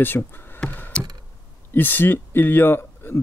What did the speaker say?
Ici, il y a